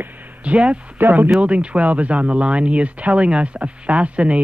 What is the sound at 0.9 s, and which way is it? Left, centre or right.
Speech, right.